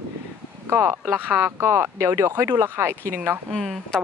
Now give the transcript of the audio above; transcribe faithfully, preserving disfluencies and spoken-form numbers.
ก็ราคาก็เดี๋ยวเดี๋ยวค่อยดูราคาอีกทีหนึ่งเนาะอืมแต่